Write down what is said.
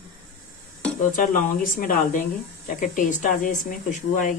दो चार लौंग इसमें डाल देंगे ताकि टेस्ट आ जाए, इसमें खुशबू आएगी।